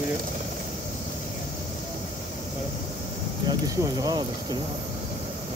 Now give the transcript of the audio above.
Voilà. Et là-dessus, en général, c'est noir.